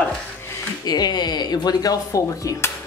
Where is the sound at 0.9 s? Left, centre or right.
Left.